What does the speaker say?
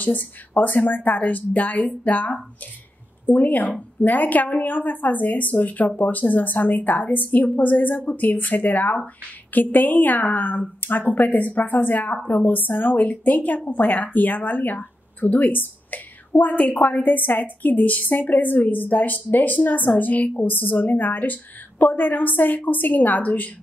Orçamentárias da União, né? Que a União vai fazer suas propostas orçamentárias e o Poder Executivo Federal, que tem a competência para fazer a promoção, ele tem que acompanhar e avaliar tudo isso. O artigo 47, que diz: sem prejuízo das destinações de recursos ordinários, poderão ser consignados.